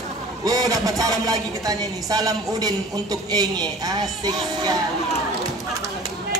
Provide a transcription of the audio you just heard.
Oh, dapat salam lagi katanya ini. Salam Udin untuk Enge. Asik sekali.